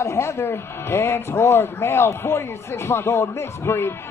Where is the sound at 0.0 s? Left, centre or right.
Left.